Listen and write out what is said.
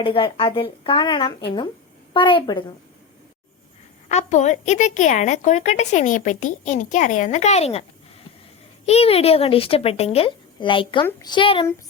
അതിൽ കാണണം എന്നും പറയപ്പെടുന്നു. അപ്പോൾ ഇതൊക്കെയാണ് കൊഴുക്കട്ട ശനിയെപ്പറ്റി എനിക്ക് അറിയാവുന്ന കാര്യങ്ങൾ. ഈ വീഡിയോ കണ്ട് ഇഷ്ടപ്പെട്ടെങ്കിൽ ലൈക്കും ഷെയറും.